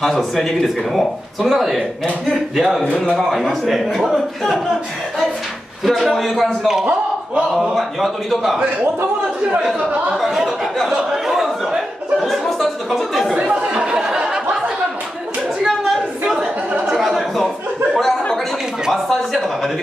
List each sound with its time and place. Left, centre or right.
0.0 s speech: centre
5.9 s speech: centre
7.7 s speech: centre
10.0 s speech: centre
11.1 s a sound: centre
13.3 s speech: centre
15.6 s a sound: centre
17.9 s a sound: centre
19.0 s speech: centre